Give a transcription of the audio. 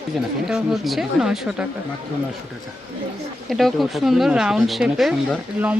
এটা হচ্ছে 900 টাকা। মাত্র 900 টাকা। এটাও খুব সুন্দর রাউন্ড শেপের, লম্বা।